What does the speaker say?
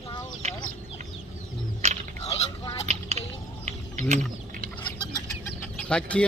ខ្លាចជា។